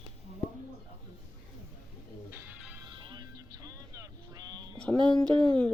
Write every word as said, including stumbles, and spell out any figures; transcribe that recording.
화면 흔들리는.